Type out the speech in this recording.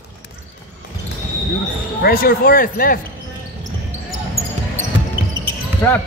Pressure Forest, left. Trap.